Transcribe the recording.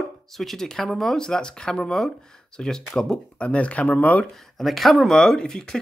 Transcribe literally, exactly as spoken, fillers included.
Switch it to camera mode. So that's camera mode. So just go boop, and there's camera mode. And the camera mode, if you click